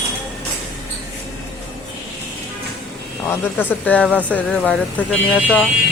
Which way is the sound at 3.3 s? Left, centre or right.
Centre.